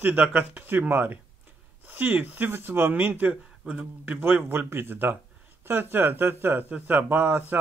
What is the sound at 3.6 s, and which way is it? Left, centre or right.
A man's voice, centre.